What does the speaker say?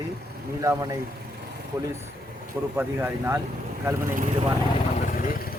Neelavanai police பொறுப்பதிகாரினால் Kalmunai நீதிவான் நீதிமன்றத்திலே.